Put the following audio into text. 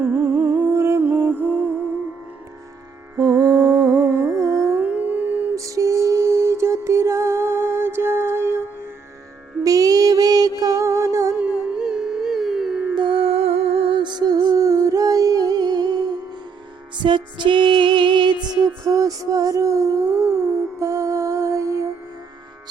মুহুর্মুহু। ॐ শ্রী জ্যোতিরাজায় বিবেকানন্দ সুরয়ে সচ্চিৎ সুখ স্বরূপায়।